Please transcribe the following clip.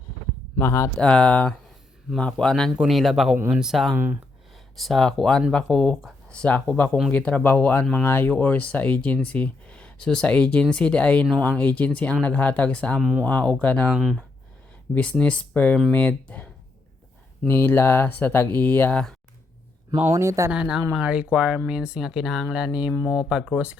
Makuanan ko nila ba kung unsa ang sa kuan ba ko sa ako ba kung gitrabahoan mangayo or sa agency. So sa agency di ay no, ang agency ang naghatag sa amoa og kanang business permit nila sa tag-iya. Mao ni tanan ang mga requirements nga kinahanglan nimo pag cross.